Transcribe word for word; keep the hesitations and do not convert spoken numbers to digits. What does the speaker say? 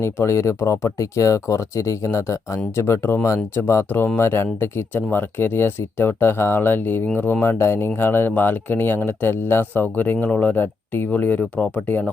ഇപ്പോൾ ഈ ഒരു പ്രോപ്പർട്ടിക്ക് കുറച്ചിരിക്കുന്നത്. അഞ്ച് ബെഡ്റൂം, അഞ്ച് ബാത്റൂം, രണ്ട് kitchen, work area, sit out, hall, living room, dining hall, balcony, അങ്ങനത്തെ എല്ലാ സൗകര്യങ്ങളുള്ള ഒരു അടിപൊളി ഒരു പ്രോപ്പർട്ടിയാണ്.